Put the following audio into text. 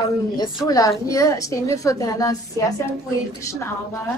Sola, hier stehen wir vor deiner sehr, sehr poetischen Arbeit.